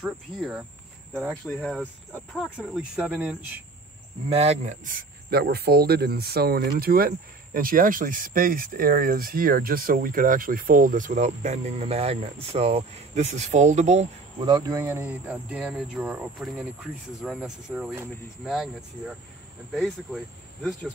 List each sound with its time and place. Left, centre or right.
0.0 s speech: centre
4.3 s speech: right; by 20.2 s centre